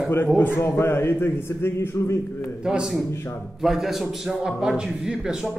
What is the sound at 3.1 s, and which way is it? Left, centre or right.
Speech, left.